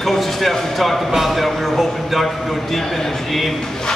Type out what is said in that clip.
Coaching staff, we talked about that. We were hoping Doug could go deep into the game.